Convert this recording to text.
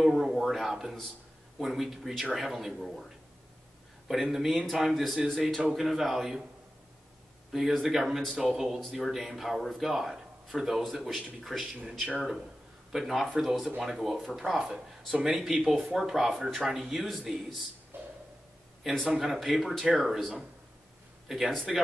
Reward happens when we reach our heavenly reward. But in the meantime, this is a token of value because the government still holds the ordained power of God for those that wish to be Christian and charitable, but not for those that want to go out for profit. So many people for profit are trying to use these in some kind of paper terrorism against the government.